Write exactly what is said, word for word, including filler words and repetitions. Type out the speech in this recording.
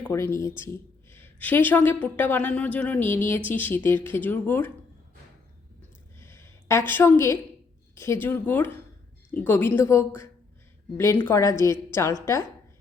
করে নিয়েছি। সেই সঙ্গে পুরটা বানানোর জন্য নিয়ে নিয়েছি শীতের খেজুর গুড়। একসঙ্গে খেজুর গুড়, গোবিন্দভোগ ব্লেন্ড করা যে চালটা।